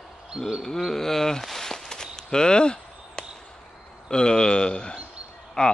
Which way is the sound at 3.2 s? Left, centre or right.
Centre.